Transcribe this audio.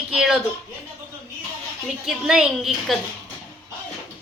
ಕೇಳೋದು, ಮಿಕ್ಕಿದ್ನ ಹಿಂಗಿಕ್ಕದು.